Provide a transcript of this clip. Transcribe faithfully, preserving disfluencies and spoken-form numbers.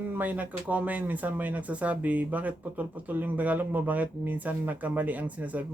May nagko-comment, minsan may nagsasabi, bakit putol-putol yung Tagalog mo, bakit minsan nagkamali ang sinasabi.